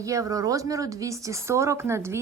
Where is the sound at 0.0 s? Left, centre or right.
Right.